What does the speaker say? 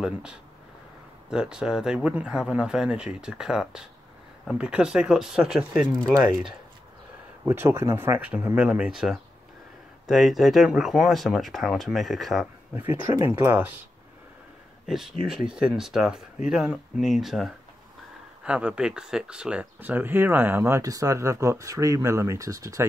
That they wouldn't have enough energy to cut, and because they got such a thin blade, we're talking a fraction of a millimeter, they don't require so much power to make a cut. If you're trimming glass, it's usually thin stuff. You don't need to have a big thick slit. So here I am, I've decided I've got 3 millimeters to take.